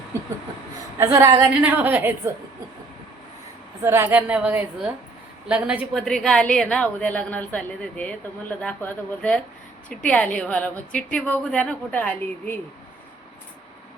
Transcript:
असं रागाने नाही बघायचं, असं रागाने नाही बघायचं. लग्नाची पत्रिका आली आहे ना, उद्या लग्नाला चालले ते, तर म्हणलं दाखवा, तर बोलतात चिठ्ठी आली आहे मला. मग चिठ्ठी बघू द्या ना कुठं आली ती.